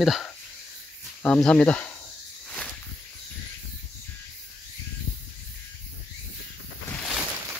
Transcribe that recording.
감사합니다.